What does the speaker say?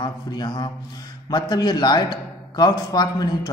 फिर यहाँ, मतलब ये light curved path में नहीं।